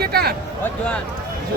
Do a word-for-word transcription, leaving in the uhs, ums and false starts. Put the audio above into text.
এটা?